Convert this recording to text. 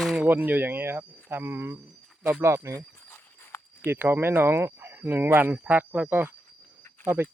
วนอยู่อย่างนี้ครับทำรอบๆนี้ กิจของแม่น้อง1 วันพักแล้วก็ เข้าไป